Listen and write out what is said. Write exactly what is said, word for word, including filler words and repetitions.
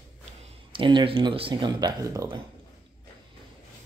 And there's another sink on the back of the building.